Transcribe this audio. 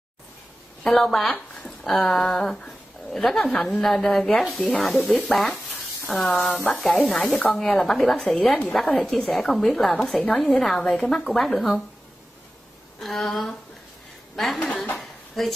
Hello bác, rất hân hạnh ghé chị Hà được biết bác. Bác kể hồi nãy cho con nghe là bác đi bác sĩ đó, thì bác có thể chia sẻ con biết là bác sĩ nói như thế nào về cái mắt của bác được không? Bác hả? Hơi.